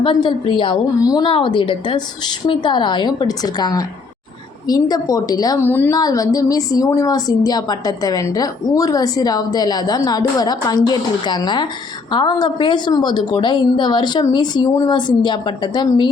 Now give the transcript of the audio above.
பிரபஞ்சல் பிரியாவும் மூணாவது இடத்தை சுஷ்மிதா ராயும் பிடிச்சிருக்காங்க. இந்த போட்டியில் முன்னாள் மிஸ் யூனிவர்ஸ் இந்தியா பட்டத்தை வென்ற ஊர்வசி ரவுதேலா தான் நடுவராக பங்கேற்றிருக்காங்க. அவங்க பேசும்போது கூட இந்த வருஷம் மிஸ் யூனிவர்ஸ் இந்தியா பட்டத்தை.